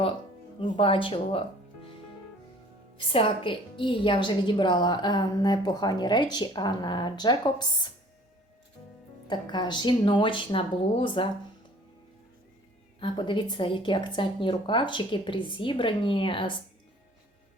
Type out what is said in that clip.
Бачило всяке. І я вже відібрала непогані речі, Анна Джекобс. Така жіночна блуза. А подивіться, які акцентні рукавчики призібрані.